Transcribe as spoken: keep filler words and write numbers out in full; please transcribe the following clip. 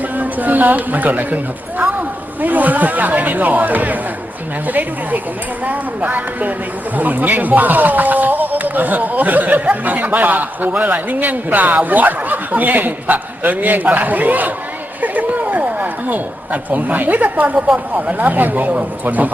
มันเกิดอะไรขึ้นครับ ไม่รู้อะอยาก อันนี้หล่อเลย ใช่ไหม จะได้ดูเด็กๆไม่งั้นหน้ามันแบบเกินอายุไป เหมือนแง่งปลา ไม่ครับครูไม่เป็นไร นี่แง่งปลาวอต แง่งปลาเออแง่งปลา โอ้โหตัดผมใหม่ เฮ้ยแต่ปอนพอปอนผอมแล้วหน้าปอนเรียว คน